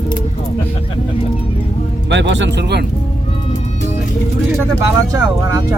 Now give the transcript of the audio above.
ভাই বসেন, শুরু করেন। খিচুড়ির সাথে বালাচাও আর আচার।